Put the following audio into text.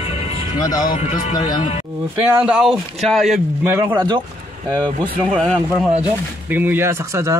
Chinga da·o petrol sipna re·ang. Ripengrang da·o, cha ia maibarangko ra·jok. Bosturangko ra·na nanggiparangko ra·jok. Dakeming ia saksa.